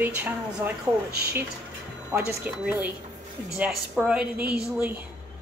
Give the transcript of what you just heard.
Channels, I call it shit. I just get really exasperated easily.